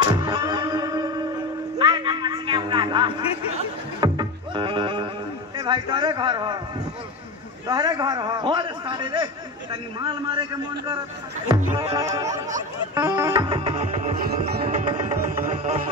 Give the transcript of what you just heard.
ए भाई तोरे घर हो, तोहरे घर हो। और सारे रे। तनी माल मारे के मन करत।